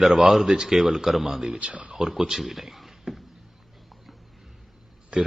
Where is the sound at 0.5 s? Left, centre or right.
Right.